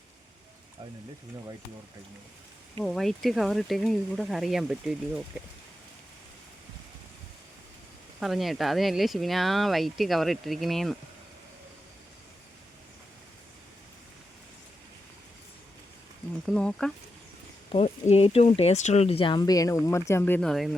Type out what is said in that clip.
അതിനല്ലേ ശിവനെ white cover ഇട്ടേക്കുന്നത്. ഓ, വൈറ്റ് കവർ ഇട്ടേക്കണ ഇത് കൂടെ അറിയാൻ പറ്റൂല്ലേ? ഓക്കെ, പറഞ്ഞേട്ടാ, അതിനല്ലേ ശിവനാ വൈറ്റ് കവർ ഇട്ടിരിക്കണേന്ന്. നമുക്ക് നോക്കാം. അപ്പോൾ ഏറ്റവും ടേസ്റ്റുള്ളൊരു ജാമ്പയാണ് ഉമ്മർ ജാമ്പ എന്ന് പറയുന്നത്.